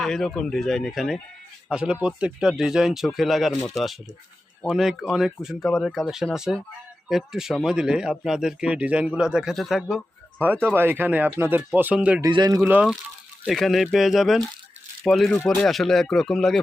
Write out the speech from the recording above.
এইরকম ডিজাইন এখানে আসলে প্রত্যেকটা ডিজাইন চোখে লাগার মতো। আসলে অনেক অনেক কুশন কাভারের কালেকশন আছে। একটু সময় দিলে আপনাদেরকে ডিজাইনগুলো দেখাতে থাকবো। হয়তো বা এখানে আপনাদের পছন্দের ডিজাইনগুলো এখানে পেয়ে যাবেন। পলির উপরে আসলে একরকম লাগে।